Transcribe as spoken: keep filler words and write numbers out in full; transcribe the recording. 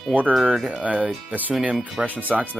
Ordered uh, a Sunim compression socks.